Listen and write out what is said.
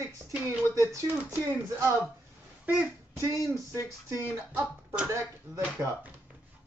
16 with the two tins of 15-16 Upper Deck the Cup.